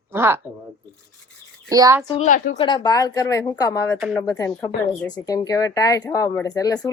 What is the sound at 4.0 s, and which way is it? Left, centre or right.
Speech, centre.